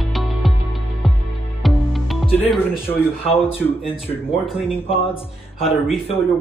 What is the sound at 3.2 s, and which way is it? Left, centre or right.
Speech, centre.